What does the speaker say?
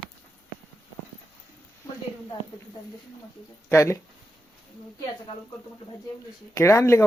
मला डेअरीहून 10 रुपये दुधाने देशील ना म्हशीचं? काय ले? केळाचं कालवण करतो म्हटलं, भाजी आहे. केळं आणले का?